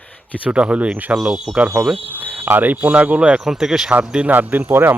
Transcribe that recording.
কিছুটা হলেও ইনশাল্লাহ উপকার হবে। আর এই পোনাগুলো এখন থেকে 7 দিন 8 দিন পরে।